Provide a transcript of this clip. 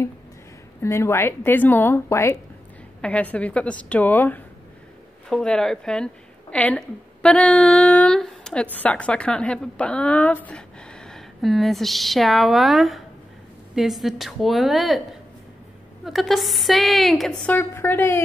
And then wait, there's more, wait. Okay, so we've got this door. Pull that open and ba-dum! It sucks I can't have a bath. And there's a shower. There's the toilet. Look at the sink, it's so pretty.